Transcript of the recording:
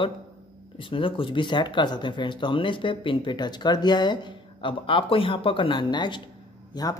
इसमें से कुछ भी सेट कर सकते हैं फ्रेंड्स। तो हमने इस पर पिन पे टच कर दिया है। अब आपको यहाँ पर करना है नेक्स्ट। यहाँ।